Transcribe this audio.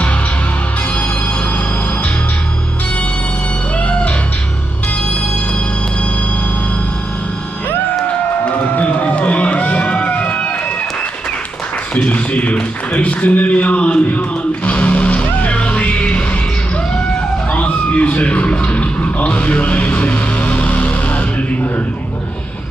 Thank you so much. It's good to see you. Thanks to Nevion, Caroline, Boss Music, all of you are amazing. Happy to be here.